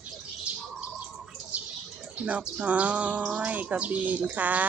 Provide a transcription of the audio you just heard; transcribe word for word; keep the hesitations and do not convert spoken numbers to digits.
นกน้อยก็บินค่ะ